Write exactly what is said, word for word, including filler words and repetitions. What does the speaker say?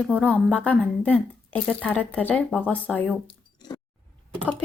으로 엄마가 만든 에그타르트를 먹었어요. 커피.